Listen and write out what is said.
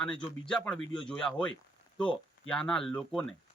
અને જો બીજા પણ વિડીયો જોયા હોય તો ત્યાંના લોકોને.